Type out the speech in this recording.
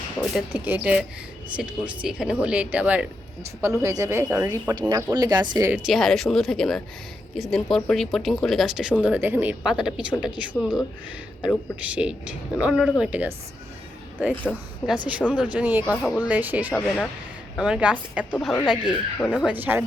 ওইটার থেকে এটা সেট করছি। এখানে হলে এটা আবার ঝোপালো হয়ে যাবে, কারণ রিপোর্টিং না করলে গাছের চেহারা সুন্দর থাকে না। কিছুদিন পর পর রিপোর্টিং করলে গাছটা সুন্দর হয়। দেখেন এর পাতাটা পিছনটা কি সুন্দর, আর উপরটা শেড, মানে অন্যরকম একটা গাছ। তাই তো গাছের সৌন্দর্য নিয়ে কথা বললে শেষ হবে না। আমার গাছ এত ভালো লাগে, মনে হয় যে সারা।